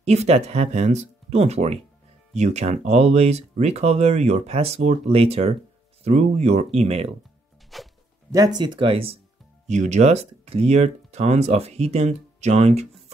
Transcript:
If that happens, don't worry. You can always recover your password later through your email. That's it, guys. You just cleared tons of hidden junk.